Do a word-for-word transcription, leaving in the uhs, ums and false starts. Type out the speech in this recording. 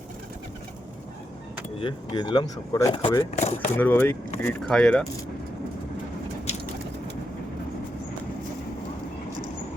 এই যে দিয়ে দিলাম, সব কটাই খাবে, খুব সুন্দরভাবেই গ্রিড খায় এরা।